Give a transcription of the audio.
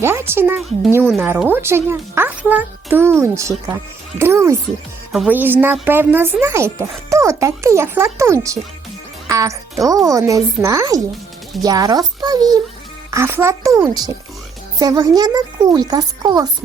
Присвячена дню народження Афлатунчика. Друзі, ви ж напевно знаєте, хто такий Афлатунчик. А хто не знає, я розповім. Афлатунчик – це вогняна кулька з космосу.